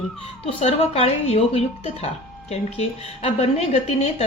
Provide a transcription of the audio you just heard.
તું સર્વકાળે યોગયુક્ત થા, કેમ કે આ બંને ગતિને.